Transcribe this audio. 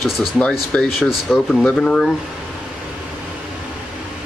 Just this nice, spacious, open living room.